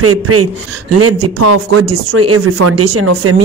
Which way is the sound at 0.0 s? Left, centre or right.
Right.